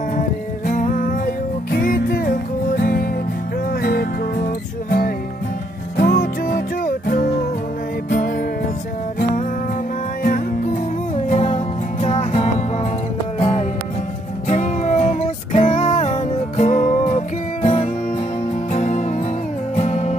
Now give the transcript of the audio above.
यो गीत कोरिरहेको छु है। मुटु टुट्नु नै पर्छ र मायाको मूल्य थाहा पाउनलाई, तिम्रो मुस्कानको किरण।